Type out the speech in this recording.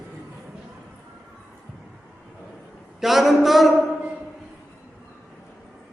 त्यानंतर.